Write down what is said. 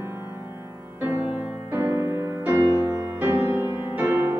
(no speech)